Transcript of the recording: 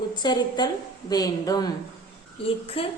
உச்சரித்தல் வேண்டும். இக்கு.